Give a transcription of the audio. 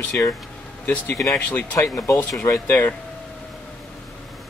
Here, this you can actually tighten the bolsters right there.